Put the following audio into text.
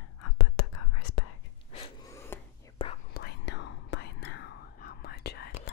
I'll put the covers back. You probably know by now how much I